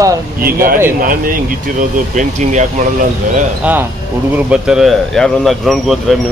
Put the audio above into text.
ಈ ಗಾಡಿ ನಾನೇ ಹಿಂಗ್ ಇಟ್ಟಿರೋದು, ಪೇಂಟಿಂಗ್ ಯಾಕೆ ಮಾಡಲ್ಲ ಅಂದ್ರೆ ಹುಡುಗರು ಬರ್ತಾರೆ, ಯಾರನ್ನ ಗ್ರೌಂಡ್ಗೆ ಹೋದ್ರೆ.